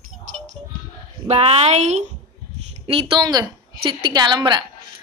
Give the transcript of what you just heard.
பாய், நீ தூங்கு, சித்தி கிளம்புறேன்.